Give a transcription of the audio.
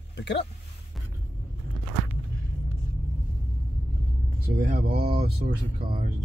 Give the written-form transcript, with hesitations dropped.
Pick it up. So they have all sorts of cars.